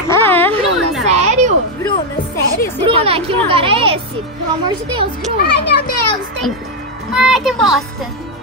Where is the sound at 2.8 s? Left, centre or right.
Centre.